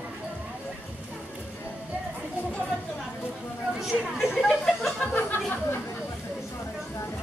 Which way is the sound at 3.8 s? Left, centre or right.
Centre.